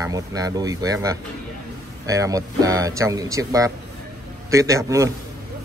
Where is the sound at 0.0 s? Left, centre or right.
Centre.